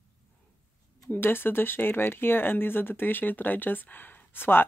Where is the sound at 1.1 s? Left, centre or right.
Left.